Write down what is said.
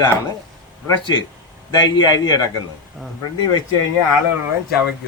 ഇതാണ് ബ്രഷ്. ഇതാ ഈ അരി കിടക്കുന്നത്. ഫ്രണ്ടിൽ വെച്ച് കഴിഞ്ഞാൽ ആളുകൾ ചവയ്ക്കും.